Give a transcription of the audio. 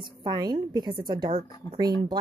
Fine because it's a dark green black.